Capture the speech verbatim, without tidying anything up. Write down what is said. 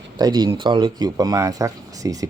ใต้ดินก็ลึกอยู่ประมาณสัก สี่สิบ